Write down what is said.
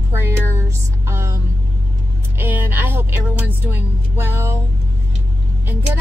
Prayers. And I hope everyone's doing well. And good.